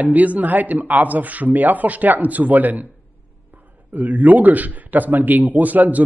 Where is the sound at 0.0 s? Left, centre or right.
Right.